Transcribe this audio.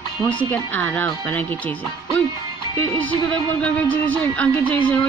Musikat araw, parang kichisi. Uy, sikat ay. Ang kichisi.